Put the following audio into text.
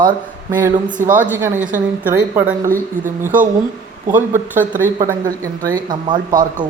மேலும் சிவாஜி கணேசனின் திரைப்படங்களில் இது மிகவும் புகழ்பெற்ற திரைப்படங்கள் என்றே நம்மால் பார்க்க.